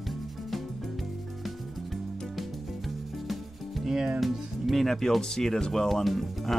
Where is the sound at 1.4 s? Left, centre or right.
Centre.